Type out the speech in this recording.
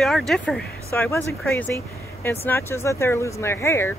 Are different, so I wasn't crazy. And it's not just that they're losing their hair.